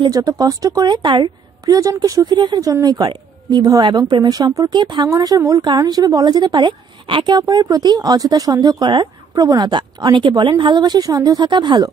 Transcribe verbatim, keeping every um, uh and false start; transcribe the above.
যত কষ্ট করে তার প্রিয়জনকে সুখী রাখার জন্যই করে। বিবাহ এবং প্রেমের সম্পর্কে ভাঙন আসার মূল কারণ হিসেবে বলা যেতে পারে একে অপরের প্রতি অযথা সন্দেহ করার প্রবণতা। অনেকে বলেন ভালোবাসার সন্দেহ থাকা ভালো।